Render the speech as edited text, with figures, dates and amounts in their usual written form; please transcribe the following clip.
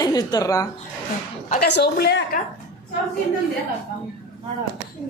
ఏం చూస్తారా అక్క? సోపులే అక్క.